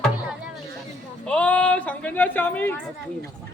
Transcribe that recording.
ஓ சங்கஞ்சா சாமி.